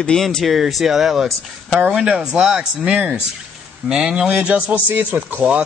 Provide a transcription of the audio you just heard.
The interior, see how that looks. Power windows, locks, and mirrors. Manually adjustable seats with cloth.